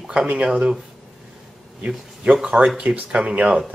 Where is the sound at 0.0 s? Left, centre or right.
Centre.